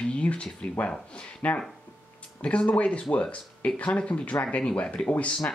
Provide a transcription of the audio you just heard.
Beautifully well. Now, because of the way this works, it kind of can be dragged anywhere, but it always snaps.